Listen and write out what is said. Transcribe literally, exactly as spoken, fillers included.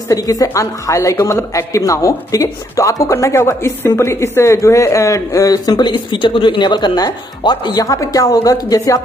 तरीके से अनहाईलाइट हो, मतलब एक्टिव ना हो, ठीक है। तो आपको करना क्या होगा, इस सिंपली इस जो है सिंपली इस फीचर को जो इनेबल करना है। और यहाँ पे क्या होगा कि जैसे आप